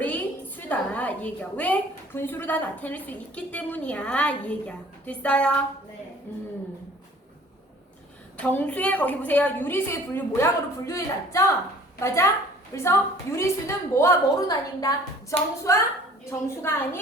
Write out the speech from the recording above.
유리수다 이 얘기야. 왜? 분수로 다 나타낼 수 있기 때문이야 이 얘기야. 됐어요? 네. 정수의 거기 보세요. 유리수의 분류 모양으로 분류해놨죠? 맞아? 그래서 유리수는 뭐와 뭐로 나뉜다? 정수와 정수가 아닌.